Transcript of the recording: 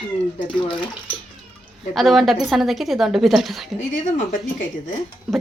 ಡಬ್ಬಿ ಒಳಗೆ. ಅದು ಒಂದು ಡಬ್ಬಿ ಸಣ್ಣದಾಕೈತಿ, ಇದೊಂದು ಡಬ್ಬಿ ದೊಡ್ಡದಾಕೈತಿ. ಇದು ಬದ್ನಿಕಾಯಿ ಇದು.